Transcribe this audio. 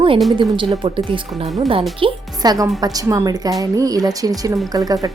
8 ముంజల పొట్టు తీసుకున్నాను. దానికి సగం పచ్చి మామిడికాయని ఇలా చిన్న చిన్న ముక్కలుగా కట్